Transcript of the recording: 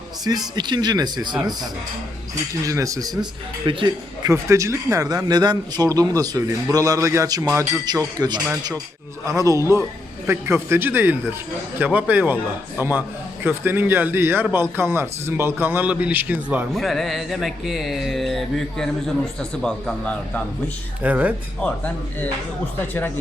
Siz ikinci nesilsiniz. Tabii. Siz ikinci nesilsiniz. Peki köftecilik nereden? Neden sorduğumu da söyleyeyim. Buralarda gerçi macir çok, göçmen çok. Anadolu pek köfteci değildir. Kebap eyvallah. Ama köftenin geldiği yer Balkanlar. Sizin Balkanlarla bir ilişkiniz var mı? Şöyle demek ki büyüklerimizin ustası Balkanlardanmış. Evet. Oradan usta çırak.